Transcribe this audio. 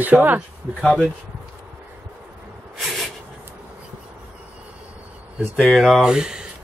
Sure. The cabbage. It's Dan Harvey.